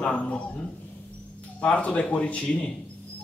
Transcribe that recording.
Anno. Parto dai cuoricini.